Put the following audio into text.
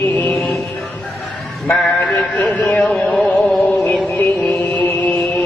مالك يوم الدين.